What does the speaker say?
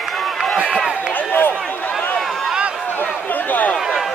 Druga!